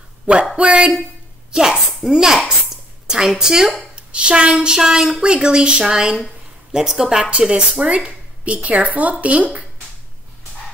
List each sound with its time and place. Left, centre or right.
0.6 s a woman's voice: right
3.9 s speech: right
4.7 s a woman's voice: centre
7.9 s speech: right